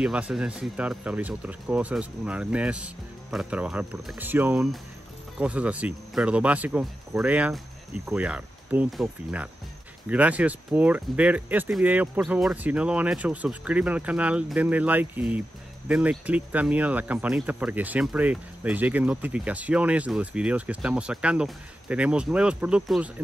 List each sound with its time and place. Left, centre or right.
0.0 s speech: centre